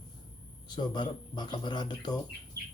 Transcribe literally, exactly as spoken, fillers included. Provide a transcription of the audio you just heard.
So bar- baka barado to.